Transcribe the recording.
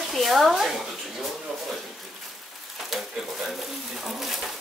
すよ。結構大変。